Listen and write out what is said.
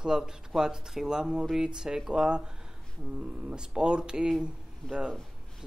ვთქვათ, თხილამური, ცეკვა, სპორტი და.